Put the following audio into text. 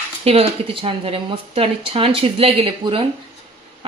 हे बघा किती छान झाले, मस्त आणि छान शिजल्या गेले पुरण.